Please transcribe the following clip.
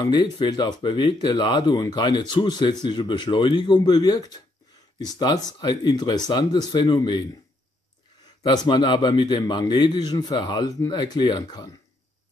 Magnetfeld auf bewegte Ladungen keine zusätzliche Beschleunigung bewirkt, ist das ein interessantes Phänomen, das man aber mit dem magnetischen Verhalten erklären kann.